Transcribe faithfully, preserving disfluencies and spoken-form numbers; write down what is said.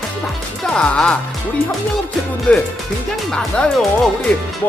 하지 맙시다. 우리 협력업체분들 굉장히 많아요. 우리 뭐.